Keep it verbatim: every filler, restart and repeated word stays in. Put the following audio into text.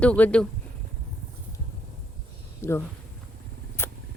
બધું બધું જો.